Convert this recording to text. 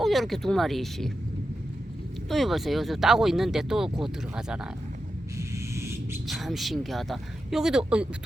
이렇게 두 마리씩. 또 이보세요. 여기서 따고 있는데 또 곧 들어가잖아요. 참 신기하다. 여기도.